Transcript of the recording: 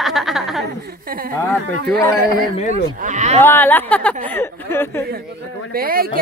Ah, pechuga es gemelo. Hola. Ve.